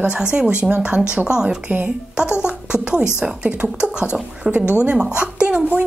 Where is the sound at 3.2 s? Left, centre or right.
Right.